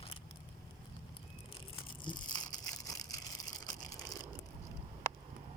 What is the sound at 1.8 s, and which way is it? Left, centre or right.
Crushing, centre.